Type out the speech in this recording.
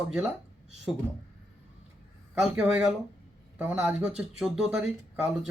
জেলা শুকনো। কালকে হয়ে গেল, তার মানে আজকে হচ্ছে 14 তারিখ, কাল হচ্ছে।